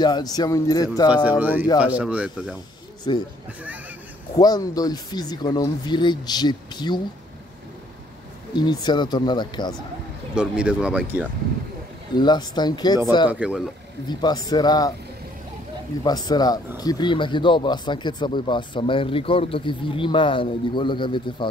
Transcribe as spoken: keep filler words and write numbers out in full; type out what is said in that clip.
Siamo in diretta Siamo in fascia protetta, in mondiale. Fascia protetta siamo. Sì. Quando il fisico non vi regge più, iniziate a tornare a casa. Dormite su una panchina. La stanchezza Abbiamo fatto anche quello. Vi passerà, vi passerà, chi prima chi dopo, la stanchezza poi passa, ma il ricordo che vi rimane di quello che avete fatto.